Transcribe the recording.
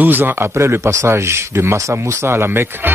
12 ans après le passage de Mansa Moussa à la Mecque,